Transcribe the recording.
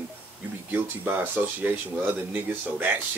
You be guilty by association with other niggas, so that shit.